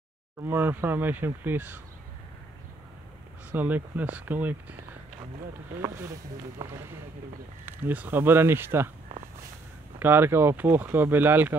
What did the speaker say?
For more information, please select, please click. هیڅ خبره نشته، کار کوه، پوخ کوه، بلال کوه.